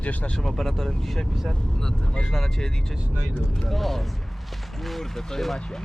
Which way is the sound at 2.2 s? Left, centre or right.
Centre.